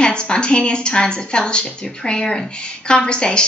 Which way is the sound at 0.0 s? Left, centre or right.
Centre.